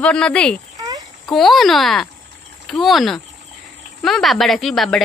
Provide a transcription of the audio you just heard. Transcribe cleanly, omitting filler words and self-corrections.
ନଦେଇ କଣ କଣ ମାମା ବାବା ଡାକିଲୁ, ବାବା।